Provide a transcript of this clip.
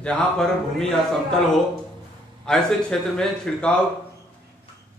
जहाँ पर भूमि या समतल हो, ऐसे क्षेत्र में छिड़काव।